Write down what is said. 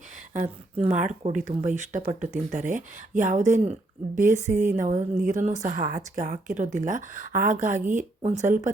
ಮಾಡಿಕೊಡಿ, ತುಂಬ ಇಷ್ಟಪಟ್ಟು ತಿಂತಾರೆ. ಯಾವುದೇ ಬೇಯಿಸಿ ನಾವು ನೀರನ್ನು ಸಹ ಆಚೆಗೆ ಹಾಕಿರೋದಿಲ್ಲ. ಹಾಗಾಗಿ ಒಂದು ಸ್ವಲ್ಪ.